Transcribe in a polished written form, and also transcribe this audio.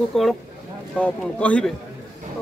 କ'ଣ କହିବେ?